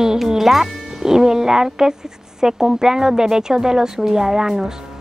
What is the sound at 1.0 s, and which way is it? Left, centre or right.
A child's voice, centre.